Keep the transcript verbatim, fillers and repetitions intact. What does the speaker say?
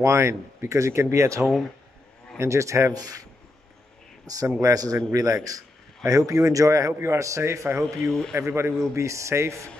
Wine, because you can be at home and just have some glasses and relax. I hope you enjoy. I hope you are safe. I hope you everybody will be safe.